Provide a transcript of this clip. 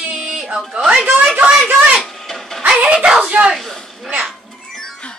Oh, go in, go in, go in, go in! I hate those sharks! Yeah.